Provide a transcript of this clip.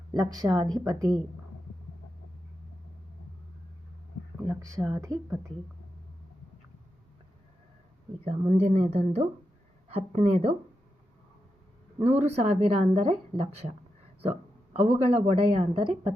ಲಕ್ಷಾಧಿಪತಿ, ಲಕ್ಷಾಧಿಪತಿ. ಈಗ ಮುಂದಿನದೊಂದು 10ನೇದು, 100,000 ಅಂದರೆ ಲಕ್ಷ. ಸೊ ಅವುಗಳ ಒಡೆಯ ಅಂದರೆ.